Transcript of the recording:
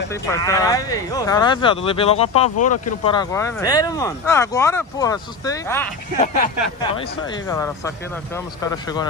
Caralho, viado, levei logo um apavoro aqui no Paraguai, velho. Sério, mano? Ah, agora, porra, assustei. Ah. Então é isso aí, galera. Saquei da cama, os caras chegou.